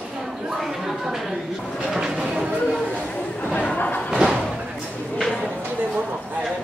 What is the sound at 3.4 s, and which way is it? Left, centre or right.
Chatter, left.